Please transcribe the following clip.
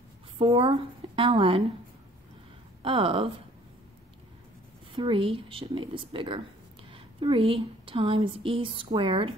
4 ln of 3, I should have made this bigger, 3 times e squared.